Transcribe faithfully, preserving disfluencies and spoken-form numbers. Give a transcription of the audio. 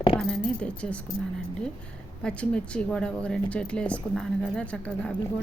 అనని తెచ్చేసుకున్నానండి. పచ్చిమిర్చి కూడా ఒక రెండు చెట్లు వేసుకున్నాను కదా, చక్కగా అవి కూడా.